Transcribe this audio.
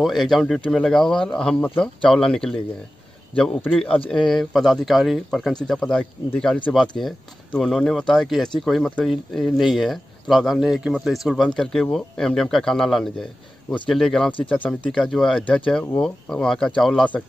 वो exam duty में लगा हुआ और हम मतलब चावल लाने के लिए गए हैं। जब ऊपरी पदाधिकारी प्रखंड शिक्षा पदाधिकारी से बात किए तो उन्होंने बताया कि ऐसी कोई मतलब नहीं है, प्रावधान नहीं है कि मतलब स्कूल बंद करके वो MDM का खाना लाने जाए। उसके लिए ग्राम शिक्षा समिति का जो अध्यक्ष है वो वहाँ का चावल ला सकते।